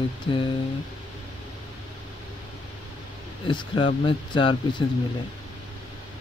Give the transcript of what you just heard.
थे। स्क्रब में 4 पीसेस मिले।